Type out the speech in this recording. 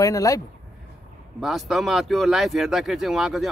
भएन लाइभ? वास्तवमा त्यो लाइभ हेर्दाखेरि चाहिँ उहाँको चाहिँ।